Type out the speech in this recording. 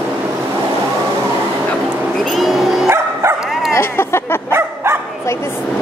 Ready? Yes. It's like this.